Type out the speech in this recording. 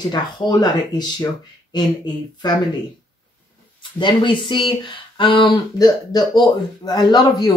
A whole lot of issue in a family. Then we see a lot of you.